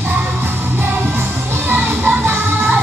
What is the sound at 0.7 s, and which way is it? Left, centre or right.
Music, right.